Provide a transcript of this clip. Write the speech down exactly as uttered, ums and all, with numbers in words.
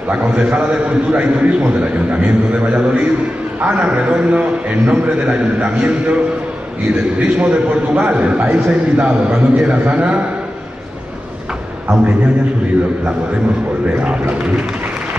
La concejala de Cultura y Turismo del Ayuntamiento de Valladolid, Ana Redondo, en nombre del Ayuntamiento y de Turismo de Portugal, el país ha invitado. Cuando quieras, Ana. Aunque ya haya subido, la podemos volver a aplaudir.